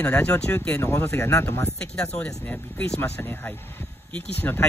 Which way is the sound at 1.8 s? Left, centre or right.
Centre.